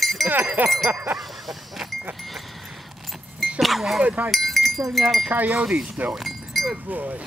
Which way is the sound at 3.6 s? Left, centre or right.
Centre.